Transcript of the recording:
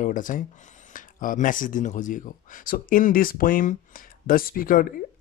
एउटा चाहिँ म्यासेज दिन खोजिएको। So in this poem, the speaker